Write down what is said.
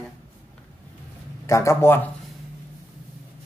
Càng carbon.